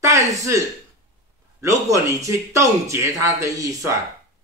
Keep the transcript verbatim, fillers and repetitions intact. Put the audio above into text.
但是，如果你去冻结他的预算，